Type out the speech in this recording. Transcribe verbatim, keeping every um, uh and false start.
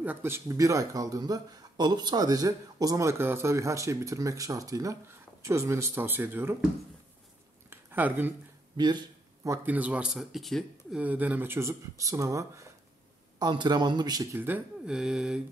Yaklaşık bir, bir ay kaldığında alıp sadece o zamana kadar tabii her şeyi bitirmek şartıyla çözmenizi tavsiye ediyorum. Her gün bir, vaktiniz varsa iki e, deneme çözüp sınava antrenmanlı bir şekilde e,